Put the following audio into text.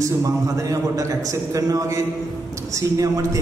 මං හදන ඒවා පොඩ්ඩක් ඇක්සෙප්ට් කරනවා වගේ සීන් එකක් මට.